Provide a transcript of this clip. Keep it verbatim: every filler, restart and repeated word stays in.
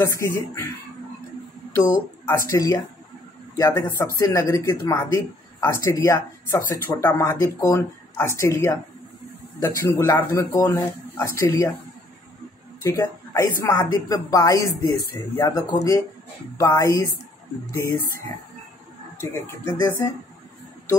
कीजिए तो ऑस्ट्रेलिया, याद रखें सबसे नगरीकृत महाद्वीप ऑस्ट्रेलिया। सबसे छोटा महाद्वीप कौन? ऑस्ट्रेलिया। दक्षिण गोलार्ध में कौन है? ऑस्ट्रेलिया। ठीक है, इस महाद्वीप में बाईस देश है, याद रखोगे बाईस देश हैं। ठीक है, कितने देश हैं? तो।